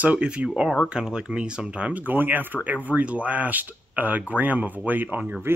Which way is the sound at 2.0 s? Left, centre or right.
Right.